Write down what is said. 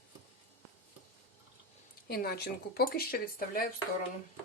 І начинку поки що відставляю в сторону.